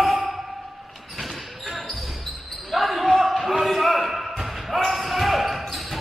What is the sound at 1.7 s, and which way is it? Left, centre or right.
Basketball bounce, centre.